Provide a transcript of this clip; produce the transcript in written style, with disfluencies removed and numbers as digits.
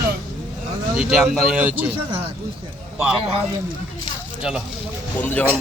রিটে আমদানি হয়েছে। বাবা। চলো বন্ধু যখন।